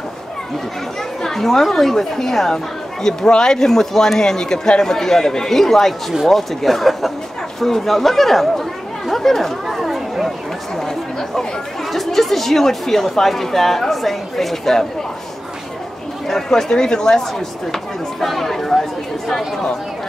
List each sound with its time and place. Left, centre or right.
1.2 s speech: centre
9.1 s chatter: centre
10.8 s speech: centre
16.3 s speech: centre
18.2 s speech: centre